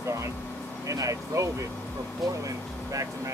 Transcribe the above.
And I drove it from Portland back to